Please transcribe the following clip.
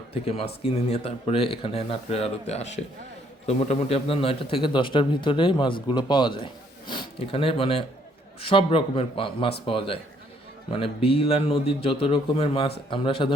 থেকে মাছ কিনে নিয়ে তারপরে এখানে নাটোরের আড়তে আসে। তো মোটামুটি আপনার 9টা থেকে 10টার ভিতরে মাছগুলো পাওয়া যায়। এখানে মানে সব রকমের মাছ পাওয়া যায়, মানে বিল আর নদীর যত রকমের মাছ আমরা সাধারণত।